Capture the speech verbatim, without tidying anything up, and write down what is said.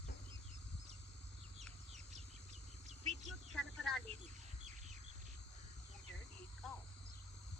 విద్యుత్ సరఫరా లేదు. Motor is off.